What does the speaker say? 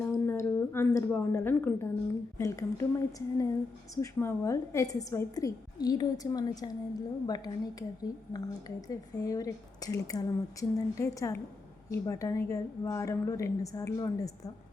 ఎలా ఉన్నారు? అందరు బాగుండాలనుకుంటాను. Welcome to my channel Sushma world SSY3. ఈరోజు మన ఛానల్లో బఠానీ కర్రీ నాకైతే ఫేవరెట్. చలికాలం వచ్చిందంటే చాలు ఈ బఠానీ కర్రీ వారంలో 2 సార్లు వండేస్తా.